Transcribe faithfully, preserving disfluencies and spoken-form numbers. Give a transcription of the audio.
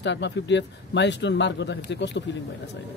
स्टार्टमा fiftieth milestone mark गर्दाखेरि चाहिँ कस्तो फिलिङ भइरहेछ अहिले?